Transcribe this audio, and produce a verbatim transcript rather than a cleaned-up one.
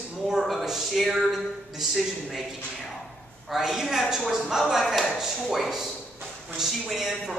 More of a shared decision making now. All right, you have choices. My wife had a choice when she went in for